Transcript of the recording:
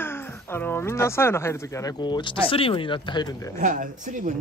みんなサウナ入るときはね、こうちょっとスリムになって入るんで。スリム。